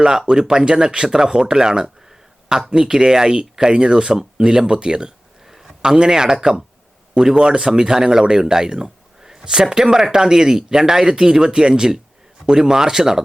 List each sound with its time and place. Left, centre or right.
0.0 s speech: centre